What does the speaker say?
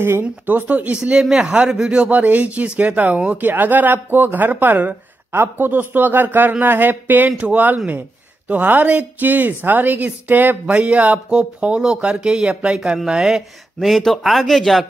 हिंद दोस्तों, इसलिए मैं हर वीडियो पर यही चीज कहता हूं कि अगर आपको घर पर आपको दोस्तों अगर करना है पेंट वॉल में, तो हर एक चीज हर एक स्टेप भैया आपको फॉलो करके ही अप्लाई करना है, नहीं तो आगे जाके।